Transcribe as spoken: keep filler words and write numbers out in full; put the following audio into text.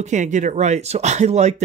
Can't get it right. So I like